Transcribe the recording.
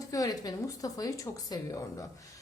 Öğretmeni Mustafa'yı çok seviyordu.